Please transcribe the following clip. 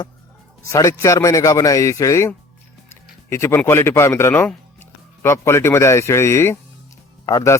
4.5 महिने गाभण आहे ही शेळी. हिची पण क्वालिटी पहा मित्रांनो, टॉप क्वालिटीमध्ये आहे शेळी ही. 8-10.